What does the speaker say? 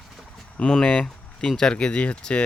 মনে 3-4 কেজি হচ্ছে।